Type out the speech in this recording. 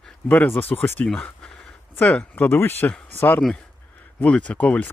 Береза сухостійна. Це кладовище Сарни, вулиця Ковельська.